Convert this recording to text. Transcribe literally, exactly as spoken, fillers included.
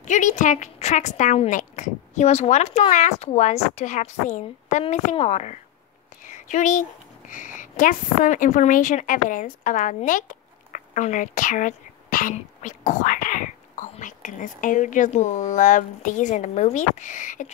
Judy tracks down Nick. He was one of the last ones to have seen the missing water. Judy gets some information evidence about Nick on her carrot pen recorder. Oh my goodness, I just love these in the movies. It